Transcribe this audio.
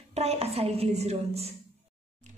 Triacylglycerols.